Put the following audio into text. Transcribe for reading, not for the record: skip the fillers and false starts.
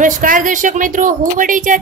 નમસ્કાર દર્શક મિત્રો, હું વડેચા.